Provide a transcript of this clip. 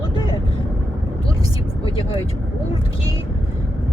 Тут всі одягають куртки.